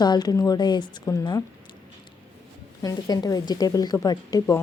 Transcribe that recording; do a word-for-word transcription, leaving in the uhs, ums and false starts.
సాల్ట్ని కూడా వేసుకున్నా, ఎందుకంటే వెజిటేబుల్కి బట్టి బాగుంటుంది.